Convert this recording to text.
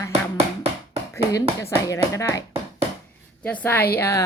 ทำพื้นจะใส่อะไรก็ได้ จะใส่